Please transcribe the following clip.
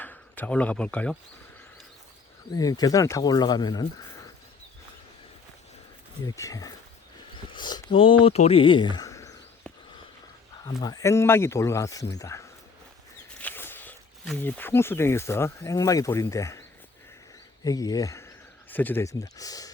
자, 올라가 볼까요? 계단을 타고 올라가면은 이렇게 요 돌이 아마 액막이 돌 같습니다. 이 풍수등에서 액막이 돌인데 여기에 설치되어 있습니다.